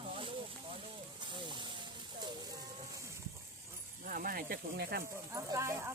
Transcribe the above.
มาให้จักถุงนะครับ เอาไปเอา